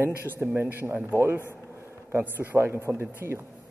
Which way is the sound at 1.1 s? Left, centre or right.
Right.